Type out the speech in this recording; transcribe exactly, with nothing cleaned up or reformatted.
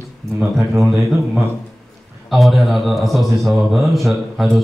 Nima takrorlaydi, umuman avariyalarni asosiy sababi o'sha haydovchi.